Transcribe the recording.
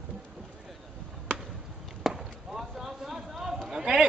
Okay.